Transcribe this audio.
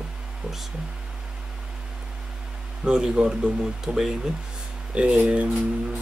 Forse. Non ricordo molto bene.